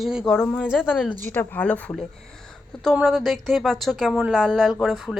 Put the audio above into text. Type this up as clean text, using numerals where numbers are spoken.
যদি গরম হয়ে যায় তাহলে লুচিটা ভালো ফুলে। তো তোমরা তো দেখতেই পাচ্ছ কেমন লাল লাল করে ফুলে।